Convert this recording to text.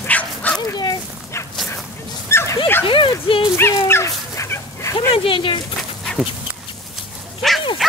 Ginger. Good girl, Ginger. Come on, Ginger. Come here.